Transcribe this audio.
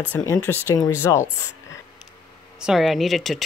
Some interesting results. Sorry, I needed to